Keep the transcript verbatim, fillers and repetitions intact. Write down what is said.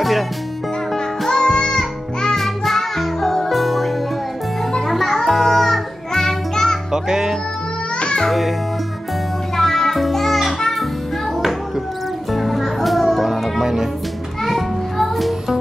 Mira. Oke. Tuh. Anak-anak main ya.